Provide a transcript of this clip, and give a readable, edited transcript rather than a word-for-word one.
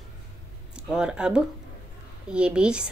और अब ये बीज।